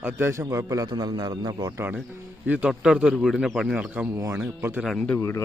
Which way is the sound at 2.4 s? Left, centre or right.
Right.